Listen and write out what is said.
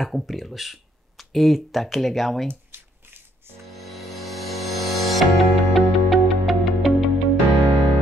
Cumpri-los. Eita, que legal, hein?